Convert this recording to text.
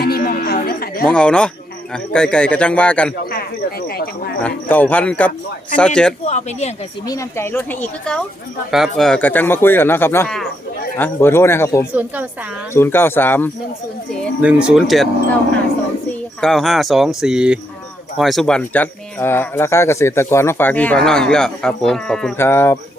อันนี้มองเอาเด้อค่ะเด้อ มองเอาเนาะอ่ะไก่ๆกระจังว่ากัน ค่ะไกลๆจังหวัด อ่ะ9,000กับ27 ผู้เอาไปเลี้ยงก็สิมีน้ำใจลดให้อีกคือเก่า ครับกระจังมาคุยกันเนาะครับเนาะ ค่ะ อ่ะเบอร์โทรนะครับผม 093 093 107 107 9524ค่ะ 9524ห้อยสุบรรณจัดราคาเกษตรกรมาฝากพี่ฝากน้องอีกแล้วครับผมขอบคุณครับ